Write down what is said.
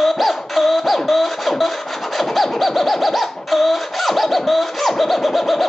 (no speech)